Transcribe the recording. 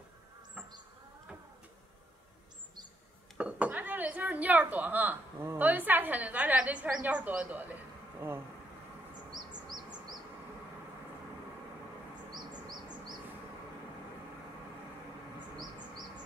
咱这里就是鸟多哈，到夏天了，咱家这片鸟多多的。嗯。